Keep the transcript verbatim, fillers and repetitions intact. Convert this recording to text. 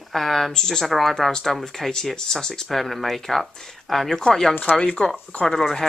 Um, she just had her eyebrows done with Katie at Sussex Permanent Makeup. Um, you're quite young, Chloe. You've got quite a lot of hair.